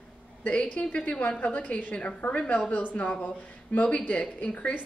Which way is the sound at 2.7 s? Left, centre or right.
Left.